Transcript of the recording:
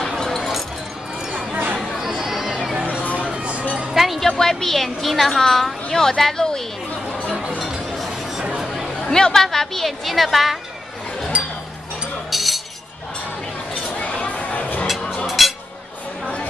那你就不会闭眼睛了哈，因为我在录影，没有办法闭眼睛了吧？